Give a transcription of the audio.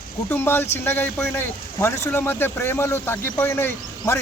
కుటుంబాలు చిన్నగా అయిపోయినాయి, మనుషుల మధ్య ప్రేమలు తగ్గిపోయినాయి. మరి.